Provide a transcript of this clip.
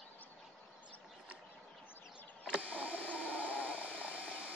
(no speech)